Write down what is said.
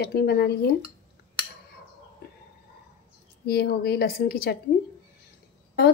चटनी बना ली है। ये हो गई लहसुन की चटनी।